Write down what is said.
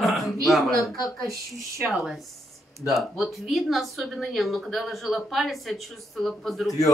Видно, как ощущалось. Да. Вот видно особенно не, но когда ложила палец, я чувствовала под рукой.